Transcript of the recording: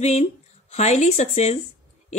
Been highly success.